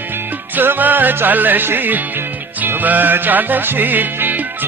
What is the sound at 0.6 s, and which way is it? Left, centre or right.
Music, right.